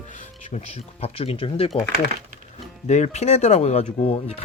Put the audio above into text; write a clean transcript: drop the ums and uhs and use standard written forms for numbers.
지금 밥 주긴 좀 힘들 것 같고, 내일 pinhead라고 해가지고 이제.